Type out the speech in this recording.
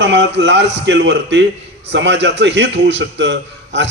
प्रमाणात लार्ज स्केलवरती समाजाचं हित होऊ शकतं.